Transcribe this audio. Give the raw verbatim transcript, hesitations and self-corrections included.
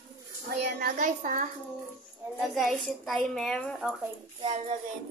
O, yan na guys ha. Yan na guys yung timer. Okay, lalagay.